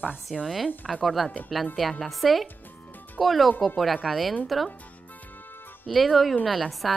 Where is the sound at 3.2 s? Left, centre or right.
Centre.